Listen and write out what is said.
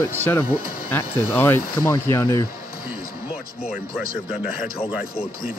Set of actors. Alright, come on, Keanu. He is much more impressive than the hedgehog I fought previously.